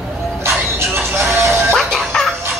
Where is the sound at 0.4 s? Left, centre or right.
Right.